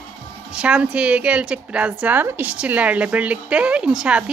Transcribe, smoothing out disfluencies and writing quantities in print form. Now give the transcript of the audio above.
Şantiyeye gelecek birazdan işçilerle birlikte inşaatı.